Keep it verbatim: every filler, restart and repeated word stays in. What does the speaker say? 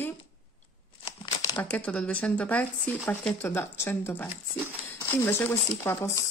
Pacchetto da duecento pezzi, pacchetto da cento pezzi. Invece questi qua possono